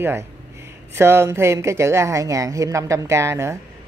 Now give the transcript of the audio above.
Rồi. Sơn thêm cái chữ A2000 thêm 500k nữa.